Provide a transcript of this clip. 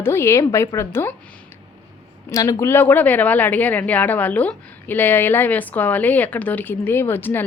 ఏం భయపడొద్దు. నన్ను గుళ్ళో కూడా వేరే వాళ్ళు అడిగారండి ఆడవాళ్ళు, ఇలా ఎలా వేసుకోవాలి, ఎక్కడ దొరికింది, ఒరిజినల్.